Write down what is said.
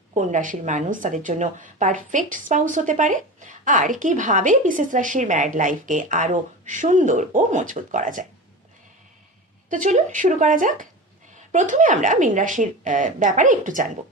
কোন রাশির মানুষ তাদের জন্য পারফেক্ট স্পাউস হতে পারে, আর কিভাবে বিশেষ রাশির ম্যারিড লাইফকে আরও সুন্দর ও মজবুত করা যায়। তো চলুন শুরু করা যাক। প্রথমে আমরা মীন রাশির ব্যাপারে একটু জানবো।